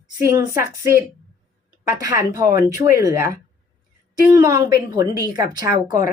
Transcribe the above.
สิ่งศักดิ์สิทธิ์ ประทานพรช่วยเหลือ จึงมองเป็นผลดีกับชาวกร